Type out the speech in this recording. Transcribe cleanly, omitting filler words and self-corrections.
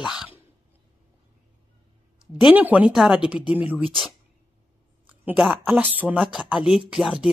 La denni kɔni taara depuis 2008, nka Ala sɔnna ka ale garder.